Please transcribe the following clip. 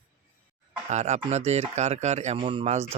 আর আপনাদের কার কার এমন মাছ।